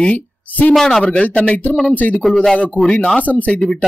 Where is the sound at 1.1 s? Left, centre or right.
Left.